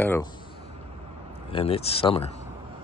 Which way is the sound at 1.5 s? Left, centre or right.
Left.